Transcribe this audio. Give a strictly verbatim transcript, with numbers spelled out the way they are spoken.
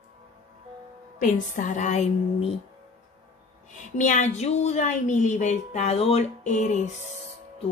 Pensará en mí. Mi ayuda y mi libertador eres.